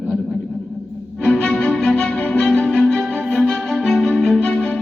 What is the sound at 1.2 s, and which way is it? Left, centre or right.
Music, centre.